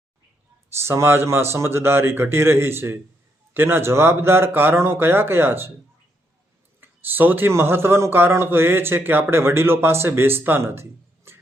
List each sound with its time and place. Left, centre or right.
0.8 s speech: right
6.7 s speech: right